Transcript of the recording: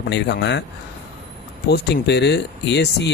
பண்ணியிருக்காங்க. போஸ்டிங் பேர் ஏசி.